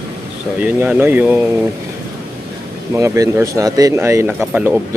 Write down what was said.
So yun nga no, yung mga vendors natin ay nakapaloob.